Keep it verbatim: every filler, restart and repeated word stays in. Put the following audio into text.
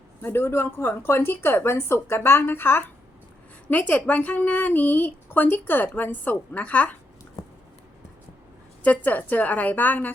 มาดูดวงของคนที่เกิดวันศุกร์กันบ้างนะคะ ใน เจ็ด วันข้างหน้านี้ คนที่เกิดวันศุกร์นะคะ จะเจอเจออะไรบ้างนะ